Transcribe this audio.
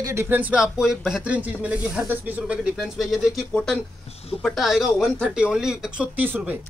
के डिफरेंस में आपको एक बेहतरीन चीज मिलेगी, हर 10-20 रुपए के डिफरेंस में। ये देखिए कॉटन दुपट्टा आएगा 130 ओनली 130 रुपए।